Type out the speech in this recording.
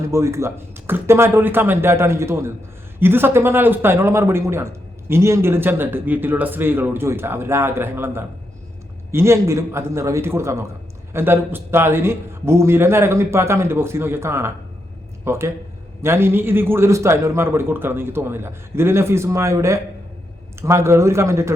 അനുഭവിക്കുക. കൃത്യമായിട്ടൊരു കമന്റായിട്ടാണ് എനിക്ക് തോന്നിയത്. ഇത് സത്യം പറഞ്ഞാൽ ഉസ്താദിനുള്ള മറുപടിയും കൂടിയാണ്. ഇനിയെങ്കിലും ചെന്നിട്ട് വീട്ടിലുള്ള സ്ത്രീകളോട് ചോദിക്കുക അവരുടെ ആഗ്രഹങ്ങൾ എന്താണ്, ഇനിയെങ്കിലും അത് നിറവേറ്റി കൊടുക്കാൻ നോക്കാം. എന്തായാലും ഉസ്താദിന് ഭൂമിയിലെ നരകം ഇപ്പം ആ കമൻറ്റ് ബോക്സിൽ നോക്കിയാൽ കാണാം. ഓക്കെ, ഞാൻ ഇനി ഇതിൽ കൂടുതൽ ഉസ്താദിന് ഒരു മറുപടി കൊടുക്കണമെന്ന് എനിക്ക് തോന്നുന്നില്ല. ഇതിൽ നഫീസുമായുടെ മകൾ ഒരു കമൻറ്റ്.